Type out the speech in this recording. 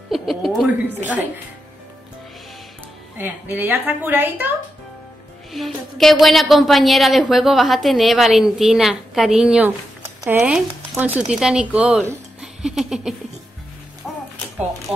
Uy, se cae. Mire, ya está curadito. Qué buena compañera de juego vas a tener, Valentina, cariño. ¿Eh? Con su tita Nicole. Oh.